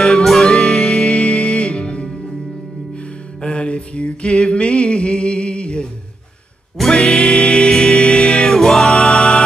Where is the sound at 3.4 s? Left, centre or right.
Left.